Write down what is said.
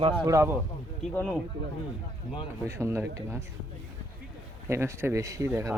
খুবই সুন্দর একটি মাছ। এই মাছটা বেশি দেখা।